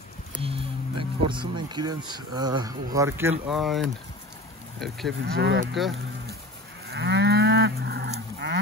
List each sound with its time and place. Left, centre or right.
0.4 s a sound: centre
1.2 s speech: centre
4.7 s cattle: centre
5.2 s cattle: right
6.9 s cattle: right